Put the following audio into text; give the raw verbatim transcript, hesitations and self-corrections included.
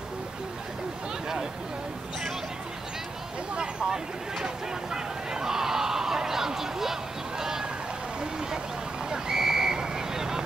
It's not hot.